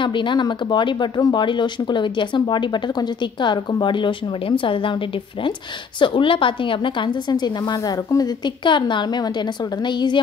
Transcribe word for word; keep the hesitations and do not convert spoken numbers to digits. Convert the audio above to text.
அப்படின்னா நமக்கு பாடி பட்டரும் பாடி லோஷனுக்குள்ள வித்தியாசம், பாடி பட்டர் கொஞ்சம் திக்காக இருக்கும் பாடி லோஷன் விடையும். ஸோ அதுதான் வந்து டிஃப்ரென்ஸ். ஸோ உள்ளே பார்த்தீங்க அப்படின்னா கன்சிஸ்டன்சி இந்த மாதிரி தான் இருக்கும். இது திக்காக இருந்தாலுமே வந்துட்டு என்ன சொல்கிறதுனா ஈஸியாக.